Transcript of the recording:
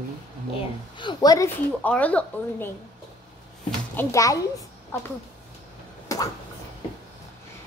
Yeah. What if you are the only? And guys, I'll poop.